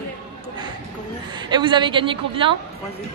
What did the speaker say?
Et vous avez gagné combien?